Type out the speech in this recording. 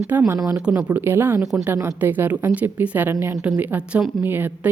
మనం అనుకున్నప్పుడు ఎలా అనుకుంటాను అత్తయ్య గారు అని చెప్పి శరణ్య అంటుంది. అచ్చం మీ అత్తయ్య.